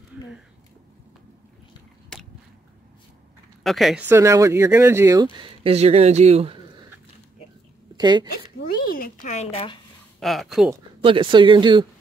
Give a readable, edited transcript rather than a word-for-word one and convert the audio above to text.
Okay, so now what you're going to do is you're going to do, okay. It's green, kind of. Cool. Look, so you're going to do.